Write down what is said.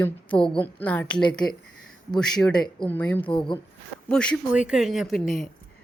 പോകും നാട്ടിലേക്ക്. ബുഷിയുടെ ഉമ്മയും പോകും. ബുഷി പോയി കഴിഞ്ഞാൽ പിന്നെ.